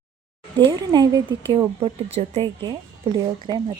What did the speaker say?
ದೇವರ ನೈವೇದ್ಯಕ್ಕೆ ಒಬ್ಬಟ್ಟು ಜೊತೆಗೆ ಪುಳಿಯೋಗರೆ ಮತ್ತು.